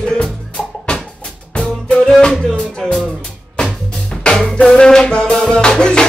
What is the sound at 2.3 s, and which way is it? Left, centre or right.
Music, centre.